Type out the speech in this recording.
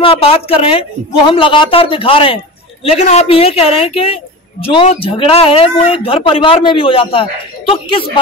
आप बात कर रहे हैं वो हम लगातार दिखा रहे हैं, लेकिन आप ये कह रहे हैं कि जो झगड़ा है वो एक घर परिवार में भी हो जाता है, तो किस।